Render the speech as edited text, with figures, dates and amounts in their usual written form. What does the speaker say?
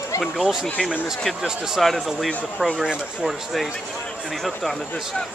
When Golson came in, this kid just decided to leave the program at Florida State, and he hooked onto this.